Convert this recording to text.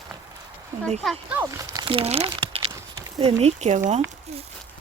Har jag tagit dem? Ja. Det är mycket, va?